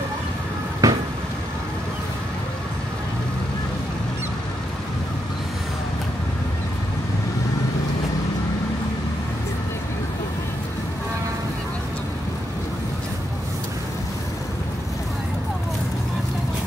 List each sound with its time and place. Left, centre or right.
0.8 s vehicle: right